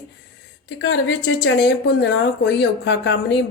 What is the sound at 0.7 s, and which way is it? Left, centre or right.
A woman's voice, left.